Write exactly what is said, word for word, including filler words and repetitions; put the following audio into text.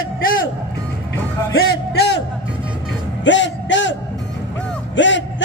Việt Nam, Việt Nam, Việt Nam.